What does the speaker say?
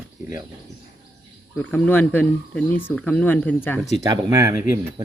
ที่แล้ว สูตรคำนวณเพิ่นมีสูตรคำนวณเพิ่นจ้ะ เพิ่นสิจับออกมาไหมพิมพ์นี่